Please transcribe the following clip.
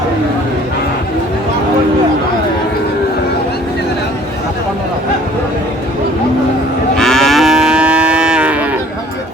(no speech)